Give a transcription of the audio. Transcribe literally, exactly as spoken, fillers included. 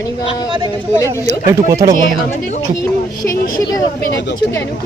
রানিমা বলে দিল একটু কথাটা বলো। যে আমাদের থিম সেই হিসেবে হবে না কিছু, কেন।